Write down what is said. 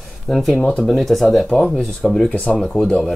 Det er en fin måte å benytte seg av det på hvis du skal bruke samme kode over.